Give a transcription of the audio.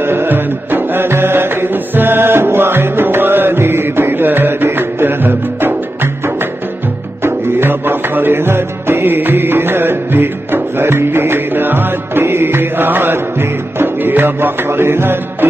أنا إنسان وعنواني بلاد الذهب. يا بحر هدي هدي خلينا عدي أعدي، يا بحر هدي.